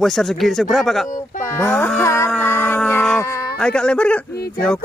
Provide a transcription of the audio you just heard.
Besar segini, seberapa, Kak? Wow. Ayo Kak, lempar, Kak. Ya.